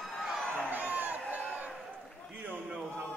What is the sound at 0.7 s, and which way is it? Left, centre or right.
Crowd, right.